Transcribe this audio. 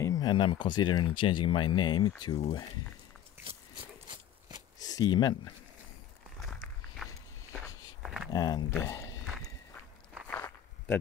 And I'm considering changing my name to Simen. And that